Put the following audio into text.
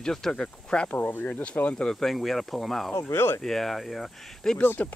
Just took a crapper over here and just fell into the thing. We had to pull him out. Oh, really? Yeah, yeah. They built a